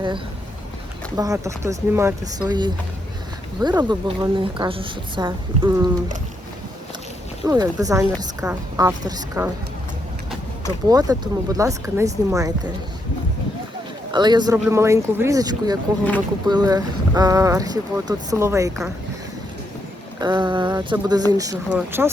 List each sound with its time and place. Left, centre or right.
1.1 s a woman's voice: centre
7.4 s a woman's voice: centre
10.8 s a woman's voice: centre
14.1 s a woman's voice: centre
20.1 s a woman's voice: centre